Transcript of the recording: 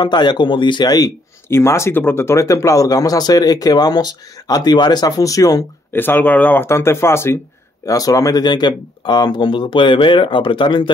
Pantalla como dice ahí. Y más si tu protector es templado, lo que vamos a hacer es que vamos a activar esa función. Es algo, la verdad, bastante fácil. Solamente tienen que, como usted puede ver, apretar la